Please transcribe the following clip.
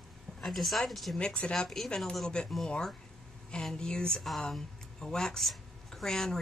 I've decided to mix it up even a little bit more and use a wax crayon.